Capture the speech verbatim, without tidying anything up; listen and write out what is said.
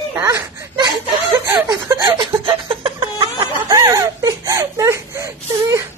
Ah.